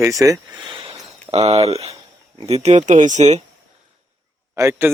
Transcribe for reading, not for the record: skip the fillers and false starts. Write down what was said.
হয়েছে। আর দ্বিতীয়ত হয়েছে আরেকটা।